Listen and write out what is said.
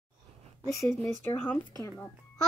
This is Mr. Hump's camel.